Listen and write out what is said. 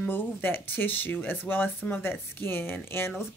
Remove that tissue as well as some of that skin and those.